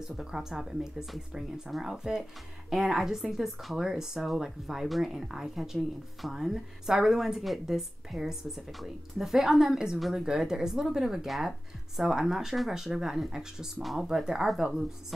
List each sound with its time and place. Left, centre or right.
0.2 s speech: centre
9.9 s speech: centre
10.2 s speech: centre